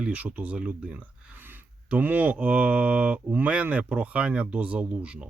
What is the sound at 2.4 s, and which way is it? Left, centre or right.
Speech, right.